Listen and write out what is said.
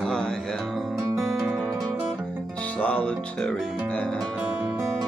I am a solitary man.